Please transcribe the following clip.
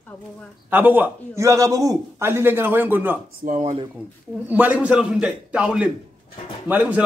A bogu wa? Yo, a ga bogu, a li lengana hoyen gondo. Assalamu alaikum. Maaleykum salam sunjay. Taxu lem. Maaleykum salam.